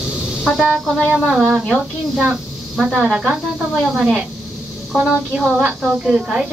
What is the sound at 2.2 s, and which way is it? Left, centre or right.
Speech, centre.